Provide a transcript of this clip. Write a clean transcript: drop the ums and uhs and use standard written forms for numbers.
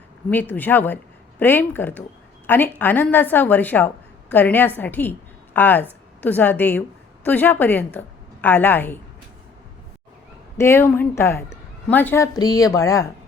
मी तुझ्यावर प्रेम करतो आणि आनंदाचा वर्षाव करण्यासाठी आज तुझा देव तुझ्यापर्यंत आला आहे. देव म्हणतात, माझ्या प्रिय बाळा.